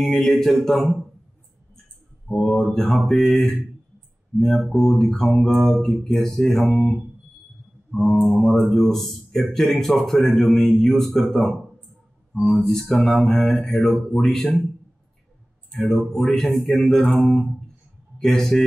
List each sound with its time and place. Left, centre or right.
0.2 s speech: centre
2.2 s speech: centre
3.3 s speech: left
4.4 s speech: centre
7.9 s speech: centre
16.1 s speech: centre